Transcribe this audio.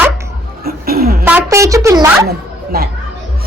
ताक प्यायची पिल्ला. नाही.